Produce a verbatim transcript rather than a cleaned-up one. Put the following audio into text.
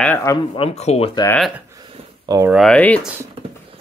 I'm, I'm cool with that. All right.